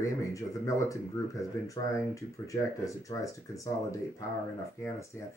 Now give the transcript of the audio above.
Image of the militant group has been trying to project as it tries to consolidate power in Afghanistan.